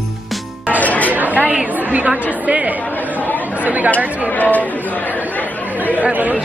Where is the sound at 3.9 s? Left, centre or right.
Left.